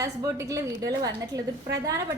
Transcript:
ബോട്ടിക്കിലെ വീഡിയോയിൽ വന്നിട്ടുള്ളത് ഒരു പ്രധാനപ്പെട്ട